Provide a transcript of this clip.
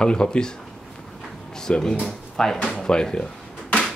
How many puppies? 7. 5. 5, yeah.